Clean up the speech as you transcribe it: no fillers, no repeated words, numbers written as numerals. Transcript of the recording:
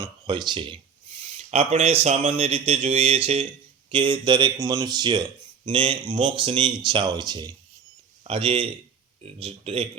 હોય છે. આપણે સામાન્ય રીતે જોઈએ છે કે દરેક મનુષ્યને મોક્ષની ઈચ્છા હોય છે. આજે એક.